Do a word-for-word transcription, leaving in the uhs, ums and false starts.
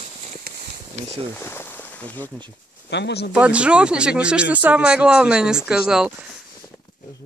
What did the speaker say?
Поджопничек. Там можно Поджопничек, ну что ж ты самое главное не сказал?